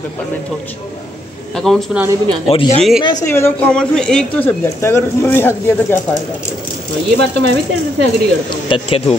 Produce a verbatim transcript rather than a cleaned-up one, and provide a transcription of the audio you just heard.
Paper में सोच, accounts बनाने भी नहीं आते। और ये मैं सही बताऊँ, कॉमर्स में एक तो सब्जेक्ट है, अगर उसमें भी हक दिया तो क्या फायदा। हाँ, ये बात तो मैं भी तेरे से अग्री करता हूँ। तथ्य।